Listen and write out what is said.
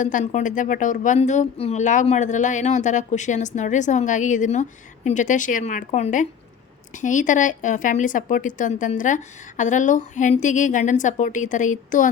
ಅಂತ ಅಂದ್ಕೊಂಡಿದ್ದೆ. ಬಟ್ ಅವ್ರು ಬಂದು ಲಾಗ್ ಮಾಡಿದ್ರಲ್ಲ, ಏನೋ ಒಂಥರ ಖುಷಿ ಅನ್ನಿಸ್ತು ನೋಡಿರಿ. ಸೊ ಹಾಗಾಗಿ ಇದನ್ನು ನಿಮ್ಮ ಜೊತೆ ಶೇರ್ ಮಾಡಿಕೊಂಡೆ. ಈ ಥರ ಫ್ಯಾಮಿಲಿ ಸಪೋರ್ಟ್ ಇತ್ತು ಅಂತಂದ್ರೆ, ಅದರಲ್ಲೂ ಹೆಂಡತಿಗೆ ಗಂಡನ ಸಪೋರ್ಟ್ ಈ ಥರ ಇತ್ತು.